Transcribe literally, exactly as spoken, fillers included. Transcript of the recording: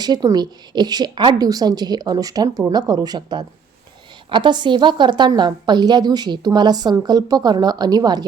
असे तुम्ही एकशे आठ दिवसांचे हे अनुष्ठान पूर्ण करू शकतात. आता सेवा करताना पहिल्या दिवशी तुम्हाला संकल्प करणं अनिवार्य.